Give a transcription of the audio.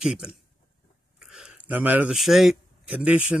Keeping. No matter the shape, condition,